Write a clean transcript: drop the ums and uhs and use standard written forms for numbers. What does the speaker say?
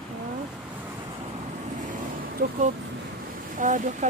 Cukup dua kali.